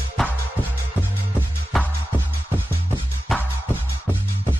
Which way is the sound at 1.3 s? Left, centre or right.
Centre.